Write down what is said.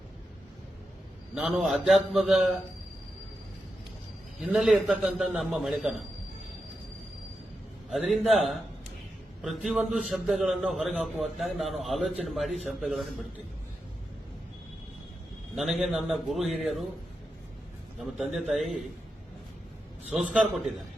ನಾನು ಆಧ್ಯಾತ್ಮದ ಹಿನ್ನೆಲೆ ಇರ್ತಕ್ಕಂಥ ನಮ್ಮ ಮನೆತನ, ಅದರಿಂದ ಪ್ರತಿಯೊಂದು ಶಬ್ದಗಳನ್ನು ಹೊರಗೆ ಹಾಕುವ ಹೊತ್ನಾಗ ನಾನು ಆಲೋಚನೆ ಮಾಡಿ ಶಬ್ದಗಳನ್ನು ಬಿಡ್ತೀನಿ. ನನಗೆ ನನ್ನ ಗುರು ಹಿರಿಯರು, ನಮ್ಮ ತಂದೆ ತಾಯಿ ಸಂಸ್ಕಾರ ಕೊಟ್ಟಿದ್ದಾರೆ.